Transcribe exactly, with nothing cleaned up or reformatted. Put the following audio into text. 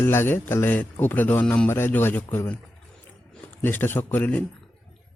লাগে তাহলে উপরে দেওয়ার নাম্বারে যোগাযোগ করবেন। লেজটা শখ করে নিন।